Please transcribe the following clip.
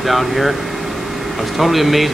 Down here. I was totally amazed.